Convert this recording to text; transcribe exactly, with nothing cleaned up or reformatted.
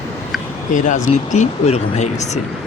এই রাজনীতি ওই রকম হয়ে গেছে।